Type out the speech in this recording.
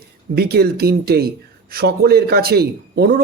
বিকেল 3টেই। সকলের কাছেই অনুরোধ।